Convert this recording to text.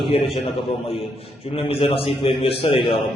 Yere cennet kapamayı cümlemize nasip ve müyesser eyle ya Rabbi.